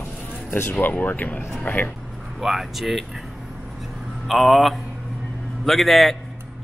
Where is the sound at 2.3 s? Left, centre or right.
Centre.